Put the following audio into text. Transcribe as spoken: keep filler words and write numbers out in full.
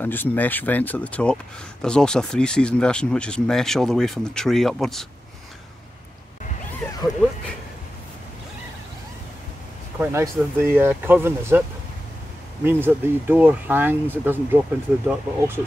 And just mesh vents at the top. There's also a three season version which is mesh all the way from the tray upwards. Get a quick look. It's quite nice that the uh, curve in the zip means that the door hangs, it doesn't drop into the dirt, but also